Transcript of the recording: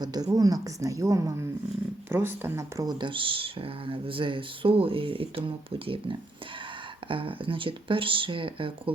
Подарунок знайомим, просто на продаж в ЗСУ і тому подібне. Значить, перший.